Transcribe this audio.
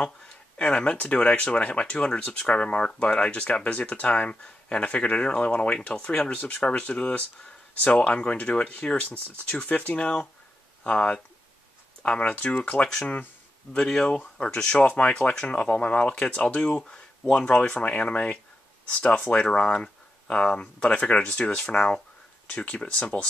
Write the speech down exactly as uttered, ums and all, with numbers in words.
And I meant to do it actually when I hit my two hundred subscriber mark, but I just got busy at the time, and I figured I didn't really want to wait until three hundred subscribers to do this, so I'm going to do it here since it's two fifty now. Uh, I'm going to do a collection video, or just show off my collection of all my model kits. I'll do one probably for my anime stuff later on, um, but I figured I'd just do this for now to keep it simple.